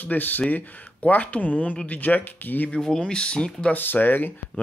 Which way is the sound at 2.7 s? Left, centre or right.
Centre.